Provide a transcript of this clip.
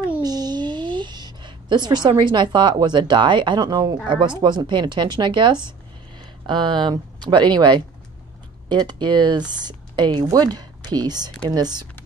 This, for some reason, I thought was a die. I don't know. I wasn't paying attention, I guess. But anyway, it is a wood piece in this.